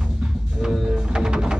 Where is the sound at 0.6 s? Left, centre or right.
Centre.